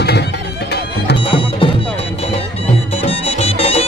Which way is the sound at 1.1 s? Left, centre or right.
Centre.